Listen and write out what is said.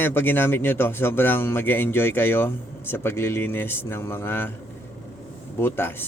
Pag ginamit nyo to, sobrang mag-enjoy kayo sa paglilinis ng mga butas.